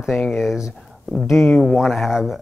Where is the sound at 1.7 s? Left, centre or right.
Centre.